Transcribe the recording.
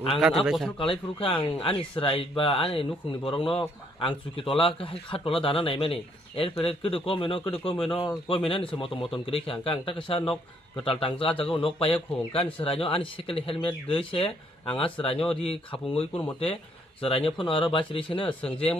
Ang a kothor kalai phuru khe ang ani chwrai ba ani nukhungni borokno ang chuki tola khe hai khat tola dana naimani. Er pore kwdwk komeno, kwdwk komeno, komenani se motom motom kwrwi kha. Hwnkhe ang ta kaisa nok kwtal tangjak, ah jaga o nok paiya kho. Hwnkhe ani chwraino ani cycle helmet rwi se ang a chwraino ri khapungwi kunu mote chwraino phano aro bachirwi seno chwng je.